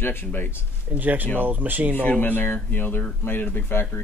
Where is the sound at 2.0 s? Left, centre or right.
Left.